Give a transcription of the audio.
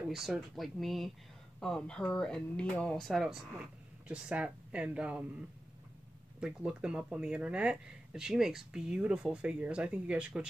We searched, like me, her, and Neil sat out, like, just sat and like looked them up on the internet, and she makes beautiful figures. I think you guys should go